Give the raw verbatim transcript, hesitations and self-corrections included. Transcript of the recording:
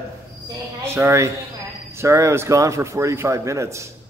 Say hi Sorry. To the camera. Sorry I was gone for forty-five minutes.